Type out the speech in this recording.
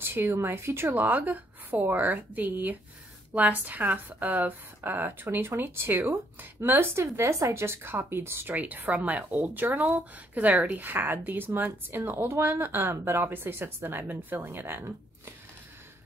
To my future log for the last half of 2022. Most of this I just copied straight from my old journal because I already had these months in the old one, but obviously since then I've been filling it in.